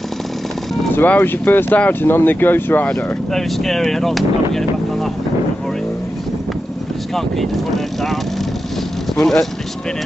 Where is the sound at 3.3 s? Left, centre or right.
Centre.